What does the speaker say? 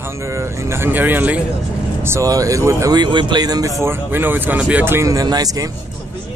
In the Hungarian league. So we played them before. We know it's going to be a clean and nice game.